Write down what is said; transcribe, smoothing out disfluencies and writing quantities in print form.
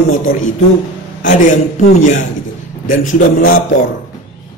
Motor itu ada yang punya gitu dan sudah melapor.